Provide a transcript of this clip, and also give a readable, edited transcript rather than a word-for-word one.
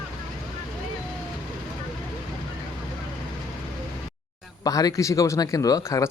পাহাড়ি কৃষি গবেষণা কেন্দ্র।